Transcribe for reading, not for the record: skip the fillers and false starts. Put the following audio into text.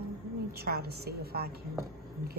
Let me try to see if I can get.